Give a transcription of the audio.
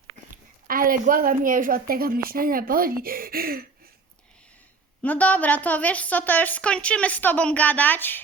Ale głowa mnie już od tego myślenia boli. No dobra, to wiesz co, to już skończymy z tobą gadać.